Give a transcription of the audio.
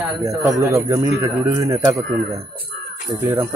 सब लोग अब जमीन से जुड़े हुए नेता को चुन रहे हैं, इसलिए।